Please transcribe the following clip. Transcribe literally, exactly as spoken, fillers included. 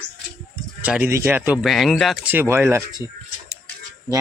চারিদিকে এত ব্যাঙ ডাকছে, ভয় লাগছে।